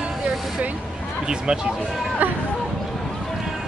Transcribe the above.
Easier to train? He's much easier to train.